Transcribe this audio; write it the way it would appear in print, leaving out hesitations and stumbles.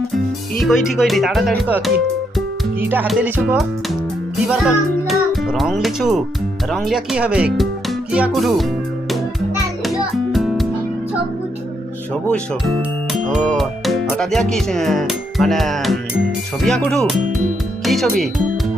কি কইঠি কইঠি তাড়াতাড়ি ক, কিটা হাতে লিছু ক? কি বার কর? রং লিছু। রং লিয়া কি হবে? কি আঁকুঠু? সবুজ। ও, ওটা দিয়া কি মানে ছবি আঁকুঠু? কি ছবি?